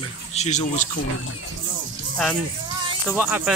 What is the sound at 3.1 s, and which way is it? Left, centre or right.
Speech, centre.